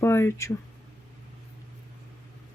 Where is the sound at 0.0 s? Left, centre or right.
Centre.